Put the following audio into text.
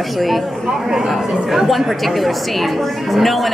Especially one particular scene, no one